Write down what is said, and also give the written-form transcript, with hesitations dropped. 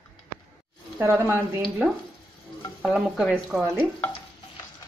తర్వాత మనం దీంట్లో అల్లం ముక్క వేసుకోవాలి.